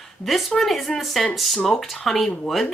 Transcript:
This one is in the scent Smoked Honey Wood.